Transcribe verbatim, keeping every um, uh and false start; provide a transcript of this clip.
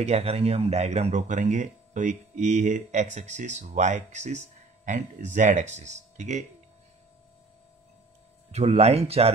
क्या करेंगे, हम डायग्राम ड्रॉ करेंगे। तो एक ये है X axis, Y axis and Z axis, ठीक है। जो लाइन चार्ज।